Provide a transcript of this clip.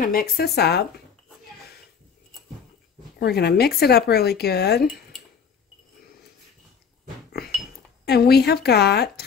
Mix this up. We're going to mix it up really good. And we have got